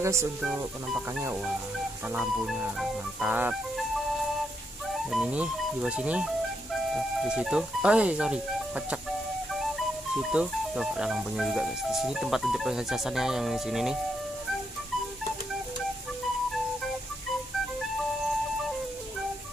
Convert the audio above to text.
Guys, untuk penampakannya, wah, ada lampunya, mantap. Dan ini di bawah sini, tuh, di situ, oh sorry, kocak. Situ tuh ada lampunya juga guys. Di sini tempat untuk pengecasannya yang di sini nih.